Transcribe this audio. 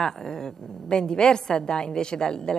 Ben diversa invece dalla